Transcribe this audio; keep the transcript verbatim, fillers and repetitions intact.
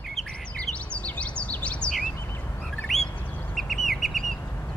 (no speech)